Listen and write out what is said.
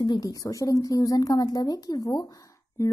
Social inclusion का मतलब है कि वो।